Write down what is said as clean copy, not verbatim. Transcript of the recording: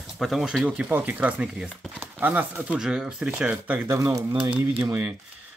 Потому что, елки-палки, Красный Крест. А нас тут же встречают так давно мной невидимые.